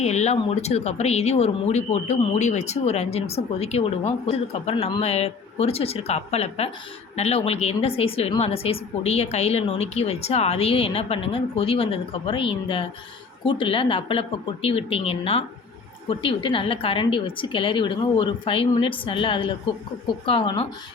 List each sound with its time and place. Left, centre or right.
0.0 s speech: left